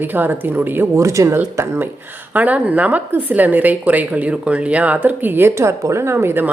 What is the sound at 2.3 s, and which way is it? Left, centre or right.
A woman's voice, right.